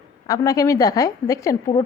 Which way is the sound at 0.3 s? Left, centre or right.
Centre.